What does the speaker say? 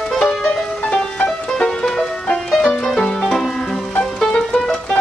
(no speech)